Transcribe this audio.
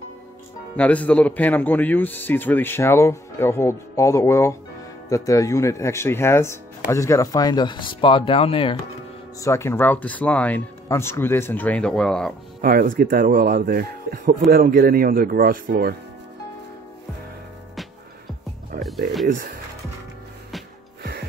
Now this is the little pan I'm going to use. See, it's really shallow. It'll hold all the oil that the unit actually has. I just got to find a spot down there so I can route this line, unscrew this, and drain the oil out. All right, let's get that oil out of there. Hopefully I don't get any on the garage floor. All right, there it is.